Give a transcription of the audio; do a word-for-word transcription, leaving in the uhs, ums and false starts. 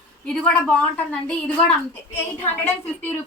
ఇది కూడా బాగుంటుందండి. ఇది కూడా అంతే, eight hundred and fifty.